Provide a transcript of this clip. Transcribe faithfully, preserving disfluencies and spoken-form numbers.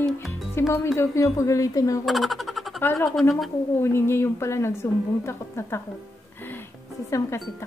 Si Mami daw pinapagalitan ako. Akala ko naman kukunin niya yung pala nagsumbong, takot na takot. Si Sam kasi takot.